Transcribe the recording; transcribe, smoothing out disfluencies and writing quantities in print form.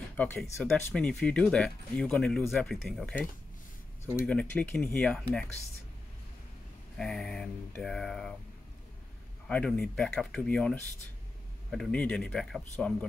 Okay, so that's mean if you do that, you're gonna lose everything. Okay, so we're gonna click in here, next, and I don't need backup, to be honest. I don't need any backup, so I'm gonna